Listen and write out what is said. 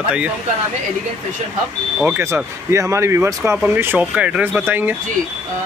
बताइए। फर्म का नाम है elegant fashion hub. Okay sir, ये हमारे व्यूवर्स को आप अपनी शॉप का एड्रेस बताएंगे? जी।